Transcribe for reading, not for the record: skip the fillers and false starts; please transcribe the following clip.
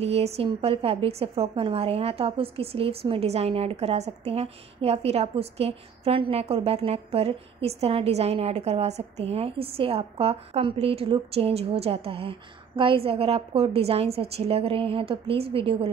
लिए simple fabric से frock बनवा रहे हैं तो आप उसकी स्लीव्स में डिज़ाइन ऐड करा सकते हैं या फिर आप उसके फ्रंट नेक और बैक नेक पर इस तरह डिज़ाइन ऐड करवा सकते हैं। इससे आपका complete look change हो जाता है। गाइज़, अगर आपको डिज़ाइंस अच्छे लग रहे हैं तो प्लीज़ वीडियो को।